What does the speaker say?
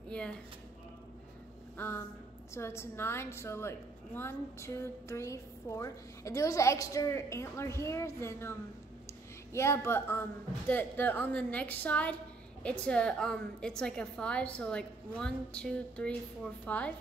Yeah. So it's a 9, so like 1, 2, 3, 4. If there was an extra antler here, then yeah, but the on the next side, it's like a 5, so like 1, 2, 3, 4, 5.